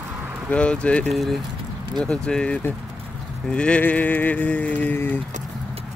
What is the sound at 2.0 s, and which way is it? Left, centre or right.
Speech, centre.